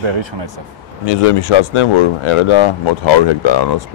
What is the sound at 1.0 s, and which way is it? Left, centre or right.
Speech, left.